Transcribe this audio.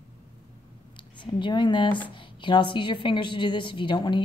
So I'm doing this. You can also use your fingers to do this if you don't want to